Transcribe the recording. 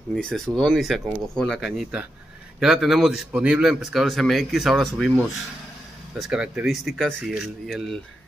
Ni se sudó ni se acongojó la cañita. Ya la tenemos disponible en Pescadores MX. Ahora subimos las características y el